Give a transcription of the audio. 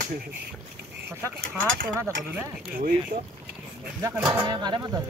खता खा तोड़ा था कदू ना। वही तो। मजला खा खाने खा रहा मत।